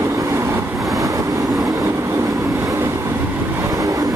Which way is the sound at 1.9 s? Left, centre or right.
Right.